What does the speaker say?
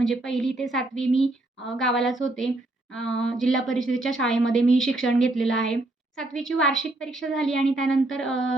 म्हणजे पहिली ते सातवी मी गावालाच होते. जिल्हा परिषदेच्या शाळेमध्ये मी शिक्षण घेतलेलं आहे. सातवीची वार्षिक परीक्षा झाली आणि त्यानंतर.